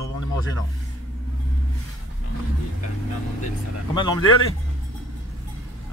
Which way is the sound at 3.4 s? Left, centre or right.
Centre.